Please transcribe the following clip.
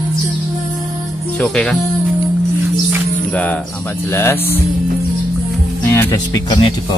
Oke kan? Bentar, nampak jelas. Ini ada speakernya di bawah.